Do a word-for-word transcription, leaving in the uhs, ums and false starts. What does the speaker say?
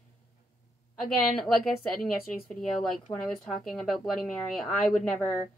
Again, like I said in yesterday's video, like when I was talking about Bloody Mary, I would never